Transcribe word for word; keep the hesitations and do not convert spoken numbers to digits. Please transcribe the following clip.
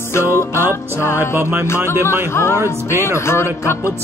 So uptight, but my mind and my heart's been hurt a couple.